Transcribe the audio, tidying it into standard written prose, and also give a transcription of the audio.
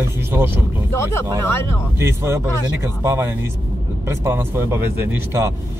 Ništa loše u tom smislu, Dobro, pa naravno. Ti svoje obaveze nikad spavanja nisi prespala na svoje obaveze, ništa.